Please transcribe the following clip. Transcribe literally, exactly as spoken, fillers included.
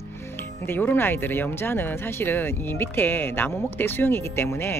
근데 요런 아이들은, 염좌는 사실은 이 밑에 나무 목대 수형이기 때문에.